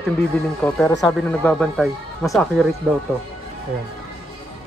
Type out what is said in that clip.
Yung bibilin ko, pero sabi nung nagbabantay, mas accurate daw to. Ayan.